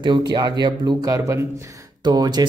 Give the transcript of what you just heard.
हो कि आ गया ब्लू कार्बन। तो जैसे।